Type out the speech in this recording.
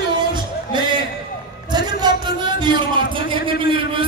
Ve takım kaptanı diyorum artık hem de müdürümüz.